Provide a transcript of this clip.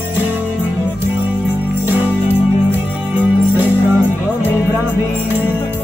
Zrkadlo mi vraví.